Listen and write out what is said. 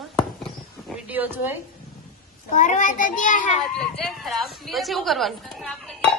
Video જોઈ. કરવા તો દે. પછી શું કરવાનું?